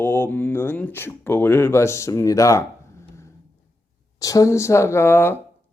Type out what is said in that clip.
없는 축복을 받습니다. 천사가